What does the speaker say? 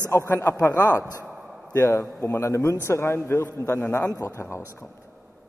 Auch kein Apparat, wo man eine Münze reinwirft und dann eine Antwort herauskommt.